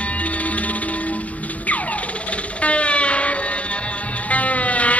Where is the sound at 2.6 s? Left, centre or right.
Left.